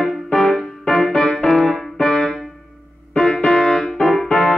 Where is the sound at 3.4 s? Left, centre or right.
Centre.